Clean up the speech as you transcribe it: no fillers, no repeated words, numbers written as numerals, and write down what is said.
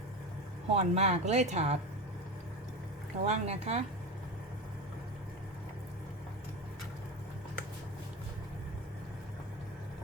ห่อนมากเลยถาด ระวังนะคะ